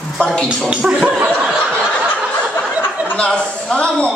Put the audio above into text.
Parkinson. Na samą